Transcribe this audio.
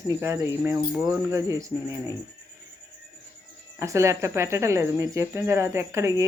కాదు అవి, మేము బోన్గా చేసినాయి. నేను అవి అసలు అట్లా పెట్టడం లేదు. మీరు చెప్పిన తర్వాత ఎక్కడ.